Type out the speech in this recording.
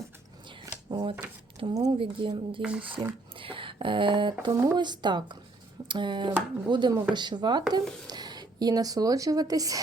От, тому від DMC. Тому ось так. Будемо вишивати і насолоджуватись.